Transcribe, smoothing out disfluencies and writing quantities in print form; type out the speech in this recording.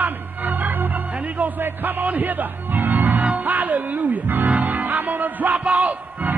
And he gonna say, come on hither. Hallelujah. I'm gonna drop off.